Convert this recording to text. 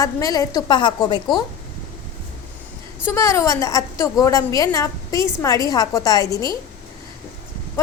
ಆದಮೇಲೆ ತುಪ್ಪ ಹಾಕ್ಕೋಬೇಕು. ಸುಮಾರು ಒಂದು 10 ಗೋಡಂಬಿಯನ್ನು ಪೀಸ್ ಮಾಡಿ ಹಾಕೋತಾ ಇದ್ದೀನಿ.